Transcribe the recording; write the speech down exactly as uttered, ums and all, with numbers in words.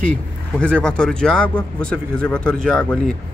Aqui, o reservatório de água, você vê que o reservatório de água ali.